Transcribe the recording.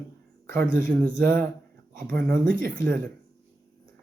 Kardeşinize abonelik ekleyelim.